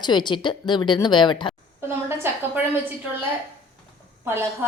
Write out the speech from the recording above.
വെച്ചിട്ട് ഇത് ഇവിടെ നിന്ന് വേവട്ടെ. അപ്പോൾ നമ്മുടെ ചക്കപ്പഴം വെച്ചിട്ടുള്ള പലഹാരം.